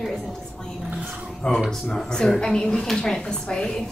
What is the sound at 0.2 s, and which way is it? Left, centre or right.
Music, centre.